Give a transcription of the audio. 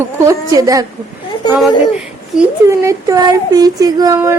করছে দেখো আমাকে, কিছু না তো আর পেয়েছে গো আমার।